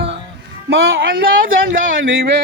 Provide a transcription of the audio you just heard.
మా అండాదండ నీవే.